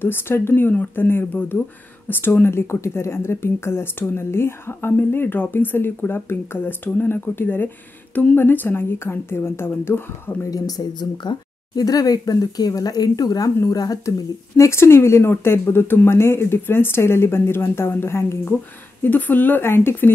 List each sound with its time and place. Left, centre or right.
0.0 s speech: left
10.5 s speech: left
14.6 s speech: left
19.0 s speech: left